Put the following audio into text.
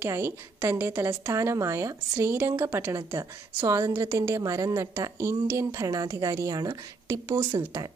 തന്റെ തലസ്ഥാനമായ ശ്രീരംഗപട്ടണത്ത് സ്വാതന്ത്ര്യത്തിന്റെ മരം നട്ട ഇന്ത്യൻ ഭരണാധികാരിയാണ് ടിപ്പു സുൽത്താൻ.